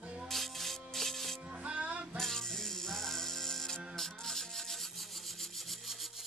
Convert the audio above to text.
I'm bound to ride.